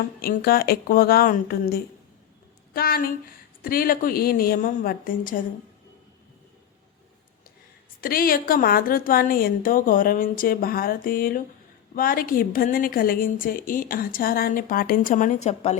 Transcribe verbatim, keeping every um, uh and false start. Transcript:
ఇంకా ఎక్కువగా ఉంటుంది. కానీ స్త్రీలకు ఈ నియమం వర్తించదు. స్త్రీ యొక్క మాతృత్వాన్ని ఎంతో గౌరవించే భారతీయులు వారికి ఇబ్బందిని కలిగించే ఈ ఆచారాన్ని పాటించమని చెప్పలేరు.